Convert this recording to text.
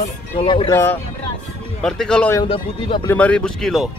Kalau udah, berarti kalau yang udah putih 45.000 sekilo.